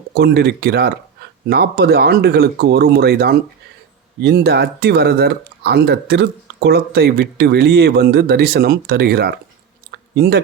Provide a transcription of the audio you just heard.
கொண்டிருக்கிறார். 40 ஆண்டுகளுக்கு ஒரு முறைதான் இந்த அத்திவரதர் அந்த திருக்குளத்தை விட்டு வெளியே வந்து தரிசனம் தருகிறார். இந்த